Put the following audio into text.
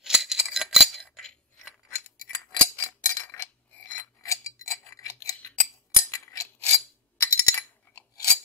(no speech)